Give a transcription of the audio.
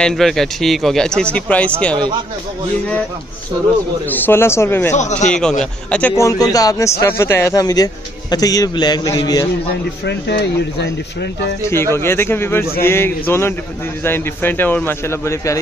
Handwork है, ठीक हो गया। अच्छा, इसकी प्राइस क्या है भाई? ये है 1600 रुपये में, ठीक हो गया। अच्छा, कौन कौन सा आपने स्टफ बताया था मुझे? अच्छा, ये ब्लैक लगी हुई है, ये डिज़ाइन डिफरेंट है, ये डिज़ाइन डिफरेंट है, ठीक हो गया। देखें व्यूअर्स, ये दोनों डिज़ाइन डिफरेंट है और माशाल्लाह बड़े प्यारे।